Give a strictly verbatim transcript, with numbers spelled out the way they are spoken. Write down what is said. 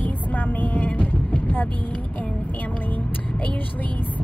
My man, hubby, and family, they usually